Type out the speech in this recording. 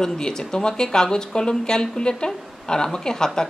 দিয়েছে, তোমাকে কাগজ কলম ক্যালকুলেটর আর আমাকে হাতা।